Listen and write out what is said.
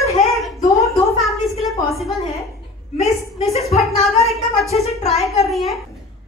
है, दो दो फैमिलीज के लिए पॉसिबल है। मिसेस भटनागर एकदम अच्छे से ट्राई कर रही हैं।